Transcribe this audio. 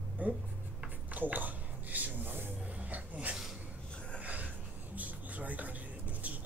うん、こうか。一瞬がね。暗い感じ。映る。